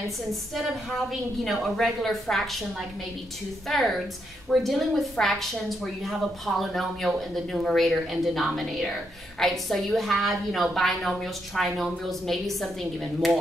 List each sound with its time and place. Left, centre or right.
0.3 s a woman's voice: centre
3.6 s a woman's voice: centre